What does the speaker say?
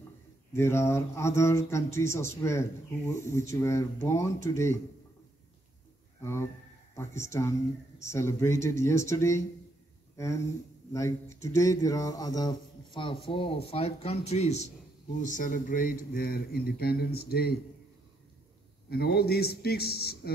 There are other countries as well which were born today. Pakistan celebrated yesterday, and like today there are other four or five countries who celebrate their Independence Day. And all these speaks